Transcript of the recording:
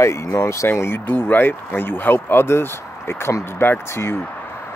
You know what I'm saying? When you do right, when you help others, it comes back to you.